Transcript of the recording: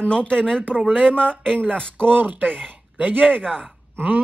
No tener problemas en las cortes. ¿Le llega?